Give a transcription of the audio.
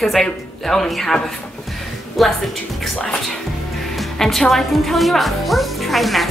Because I only have less than 2 weeks left until I can tell you about fourth trimester.